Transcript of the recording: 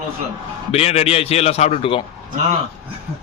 Biryani ready ஆயிடுச்சு, எல்லாம் சாப்பிட்டுட்டு இருக்கோம்.